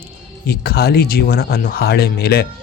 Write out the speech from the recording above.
ಈ ಖಾಲಿ ಜೀವನ ಅನ್ನೋ ಹಾಳೆ ಮೇಲೆ.